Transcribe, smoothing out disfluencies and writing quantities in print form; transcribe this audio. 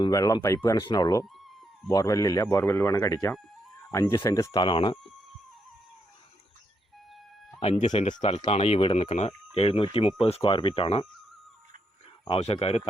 വെള്ളം പൈപ്പ് കണക്ഷനേ ഉള്ളൂ, ബോർവെല്ലില്ല. ബോർവെല്ലിൽ വേണമെങ്കിൽ അടിക്കാം. 5 സെൻറ്റ് സ്ഥലമാണ്. 5 സെൻറ്റ് സ്ഥലത്താണ് ഈ വീട് നിൽക്കുന്നത്. 730 സ്ക്വയർ ഫീറ്റാണ്. ആവശ്യക്കാർ.